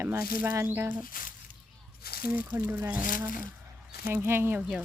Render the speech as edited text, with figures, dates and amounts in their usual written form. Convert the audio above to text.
มาที่บ้านก็ ไม่มีคนดูแลก็ แห้งๆเหี่ยวๆ